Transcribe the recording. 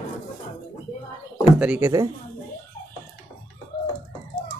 इस तरीके से।